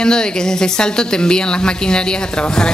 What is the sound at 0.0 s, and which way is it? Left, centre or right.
Speech, centre.